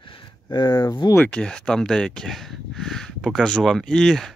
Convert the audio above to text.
Вулики там деякі покажу вам. І